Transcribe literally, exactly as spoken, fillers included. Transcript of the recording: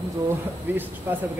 So wie ich Spaß habe.